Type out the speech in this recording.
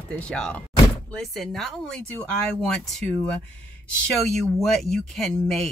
This, y'all. Listen, not only do I want to show you what you can make.